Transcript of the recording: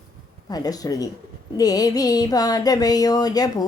ഫലശ്രുതി. ദേവീ പാദപയോജ.